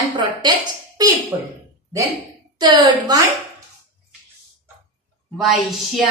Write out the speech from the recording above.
And protect people. Then third one, Vaishya.